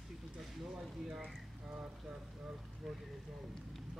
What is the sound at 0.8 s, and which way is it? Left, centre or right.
Speech, centre.